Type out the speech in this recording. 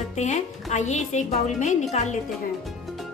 सकते हैं। आइए इसे एक बाउल में निकाल लेते हैं।